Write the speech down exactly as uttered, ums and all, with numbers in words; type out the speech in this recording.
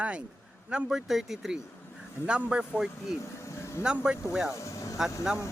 Number thirty-three, number fourteen, number twelve, at number